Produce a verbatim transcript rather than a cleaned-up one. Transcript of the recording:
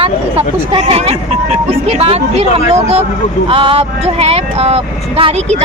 सब कुछ कर रहे हैं। उसके बाद फिर हम लोग जो है गाड़ी की।